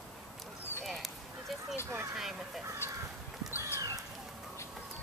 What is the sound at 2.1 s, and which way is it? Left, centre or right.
Speech, centre.